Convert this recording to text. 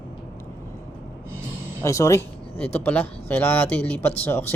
Ay, sorry. Ito pala. Kailangan natin ilipat sa.